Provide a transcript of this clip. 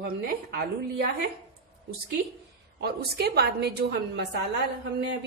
हमने आलू लिया है उसकी, और उसके बाद में जो हम मसाला हमने अभी।